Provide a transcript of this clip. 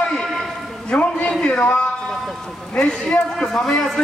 日本人っていうのは熱しやすく冷めやすい。